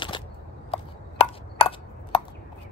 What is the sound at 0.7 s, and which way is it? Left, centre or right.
Chop, centre.